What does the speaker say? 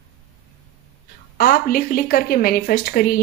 आप लिख लिख करके मैनिफेस्ट करिए।